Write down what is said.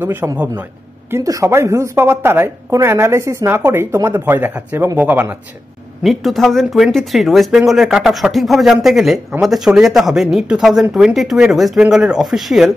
একদমই সম্ভব নয়। কিন্তু সবাই ভিউজ পাওয়ার তারাই কোনো অ্যানালাইসিস না করেই তোমাদের ভয় দেখাচ্ছে এবং বোকা বানাচ্ছে। নিট 2023-র ওয়েস্ট বেঙ্গলের কাট অফ সঠিকভাবে জানতে গেলে আমাদের চলে যেতে হবে নিট 2022 এর ওয়েস্ট বেঙ্গলের অফিসিয়াল।